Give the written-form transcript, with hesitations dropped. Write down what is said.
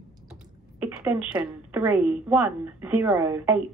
Extension 3108.